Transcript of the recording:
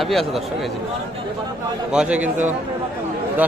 গাভী আছে দর্শক, এই যে বয়সে কিন্তু 10।